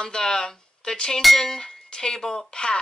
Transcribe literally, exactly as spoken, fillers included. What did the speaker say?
The, the changing table pad.